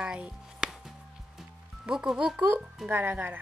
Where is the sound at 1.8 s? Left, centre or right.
Centre.